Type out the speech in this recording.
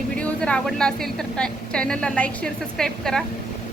Video जर आवडला असेल तर चॅनलला like, share, subscribe करा.